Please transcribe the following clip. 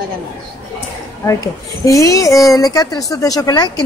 Ok. Et les quatre sortes de chocolat.